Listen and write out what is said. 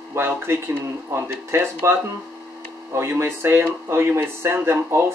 while clicking on the test button, or you may send them all.